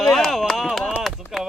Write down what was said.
વાહ વાહ વાહ.